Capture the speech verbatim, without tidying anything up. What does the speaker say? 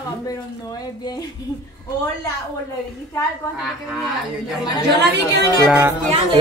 Pero no es bien. Hola, hola, dijiste algo antes de que viniera. Yo la vi que venía La,